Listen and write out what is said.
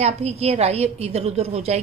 आप ही ये राई इधर उधर हो जाएगी।